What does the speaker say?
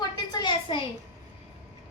14चं लेस आहे.